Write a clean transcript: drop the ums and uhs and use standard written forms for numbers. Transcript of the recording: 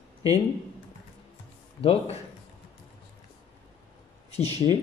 In doc fichier.